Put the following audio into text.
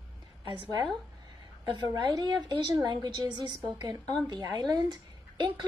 As well, a variety of Asian languages is spoken on the island, including